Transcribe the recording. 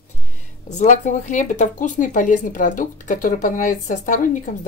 Злаковый хлеб – это вкусный и полезный продукт, который понравится сторонникам